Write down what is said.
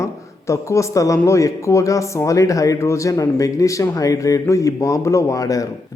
తక్కువ స్థలంలో ఎక్కువగా solid hydrogen and magnesium హైడ్రేట్ను ఈ బాంబులో వాడారు.